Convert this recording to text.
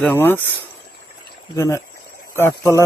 মাছ এখানে কাঠপালা।